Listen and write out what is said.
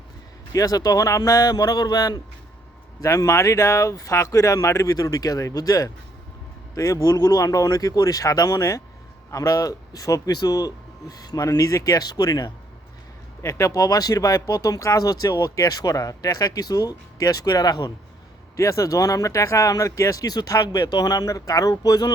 ঠিক আছে? তখন আপনার মনে করবেন যে আমি মাটিটা ফাঁক করে মাটির ভিতরে ঢুকে যাই, বুঝছেন? তো এই ভুলগুলো আমরা অনেকে করি সাদা মনে, আমরা সব কিছু মানে নিজে ক্যাশ করি না। একটা প্রবাসীর ভাই প্রথম কাজ হচ্ছে ও ক্যাশ করা, টাকা কিছু ক্যাশ করে রাখুন, ঠিক আছে? যখন আপনার টাকা আপনার ক্যাশ কিছু থাকবে তখন আপনার কারোর প্রয়োজন।